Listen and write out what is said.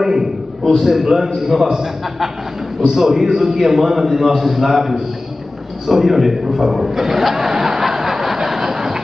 O semblante nosso, o sorriso que emana de nossos lábios. Sorriam, gente, por favor.